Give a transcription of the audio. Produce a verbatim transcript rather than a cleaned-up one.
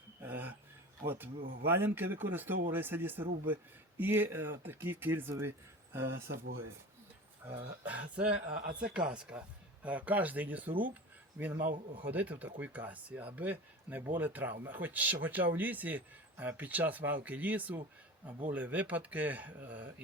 Е, От валянки використовувалися лісоруби і е, такі кірзові е, сапоги. Е, Це, а а це каска. Е, Кожний лісоруб, він мав ходити в такій касці, аби не були травми. Хоч, хоча в лісі е, під час валки лісу були випадки е,